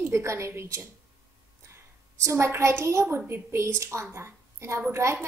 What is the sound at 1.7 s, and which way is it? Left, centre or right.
A woman's voice, right.